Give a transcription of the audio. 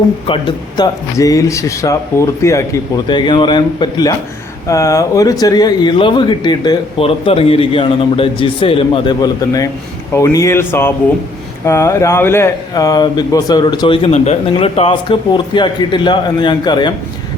കടുത്ത ജയിൽ ശിക്ഷ പൂർത്തിയാക്കിയെന്ന് പറയാൻ പറ്റില്ല, ഒരു ചെറിയ ഇളവ് കിട്ടിയിട്ട് പുറത്തിറങ്ങിയിരിക്കുകയാണ് നമ്മുടെ ജിസേലും അതേപോലെ തന്നെ ഒനിയൽ സാബുവും. രാവിലെ ബിഗ് ബോസ് അവരോട് ചോദിക്കുന്നുണ്ട്, നിങ്ങൾ ടാസ്ക് പൂർത്തിയാക്കിയിട്ടില്ല എന്ന് ഞങ്ങൾക്കറിയാം.